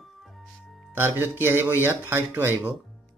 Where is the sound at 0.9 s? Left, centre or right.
Right.